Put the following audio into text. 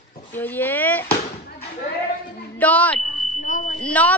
ये डॉट 9।